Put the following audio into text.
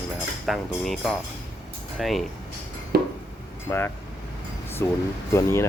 นะครับ ตั้งตรงนี้ก็ ให้ mark ศูนย์ตัวนี้นะ